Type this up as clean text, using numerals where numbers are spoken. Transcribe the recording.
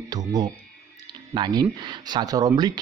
Donga. Nanging sacara mligi.